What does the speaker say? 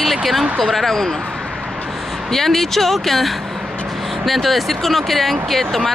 Le quieren cobrar a uno. Ya han dicho que dentro del circo no querían que tomara.